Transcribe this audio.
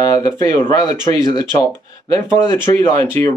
the field, round the trees at the top, then follow the tree line to your